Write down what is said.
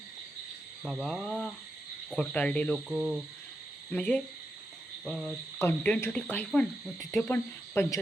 बाबा, खोटारडे लोक. म्हणजे कंटेंटसाठी काही पण. मग तिथे पण.